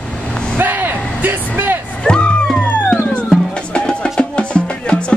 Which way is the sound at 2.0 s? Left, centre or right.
Left.